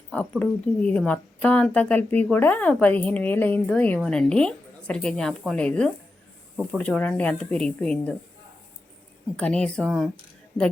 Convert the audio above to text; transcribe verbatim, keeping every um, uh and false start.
అప్పుడు ఇది మొత్తం అంతా కలిపి కూడా పదిహేను వేలు అయిందో ఏమోనండి, సరిగ్గా జ్ఞాపకం లేదు. ఇప్పుడు చూడండి ఎంత పెరిగిపోయిందో. కనీసం.